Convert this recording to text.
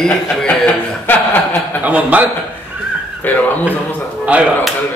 Estamos mal. Pero vamos a Ahí va. trabajar.